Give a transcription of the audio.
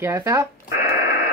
KSL.